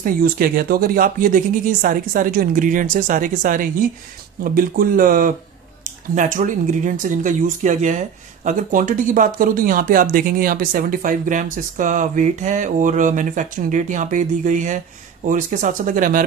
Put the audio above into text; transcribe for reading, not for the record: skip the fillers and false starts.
इसमें यूज़ किया गया है। तो अगर आप ये देखेंगे कि सारे के सारे जो इंग्रेडिएंट्स हैं सारे के सारे ही बिल्कुल नेचुरल इंग्रेडिएंट्स है जिनका यूज़ किया गया है। अगर क्वांटिटी की बात करूँ तो यहाँ पे आप देखेंगे यहाँ पे 75 ग्राम्स इसका वेट है और मैन्युफैक्चरिंग डेट यहाँ पे दी गई है। और इसके साथ साथ अगर MRP